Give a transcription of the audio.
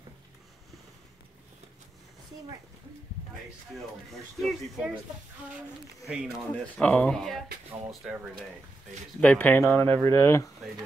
See right. There's still people that paint on this almost every day. They paint on it every day? They just.